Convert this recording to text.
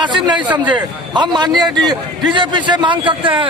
मुनासिब नहीं समझे। हम माननीय डीजीपी से मांग करते हैं।